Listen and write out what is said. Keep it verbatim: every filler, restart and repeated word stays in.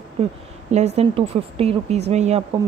Less than two fifty rupees में ये आपको।